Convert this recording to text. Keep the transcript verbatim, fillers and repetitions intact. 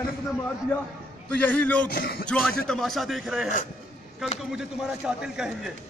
मैंने तुम्हें मार दिया तो यही लोग जो आज ये तमाशा देख रहे हैं, कल को मुझे तुम्हारा कातिल कहेंगे।